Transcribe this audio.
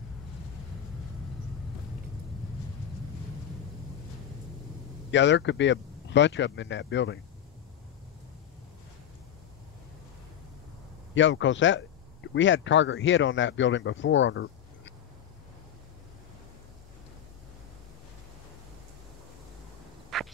Yeah, there could be a bunch of them in that building. Yeah, because that we had target hit on that building before on the.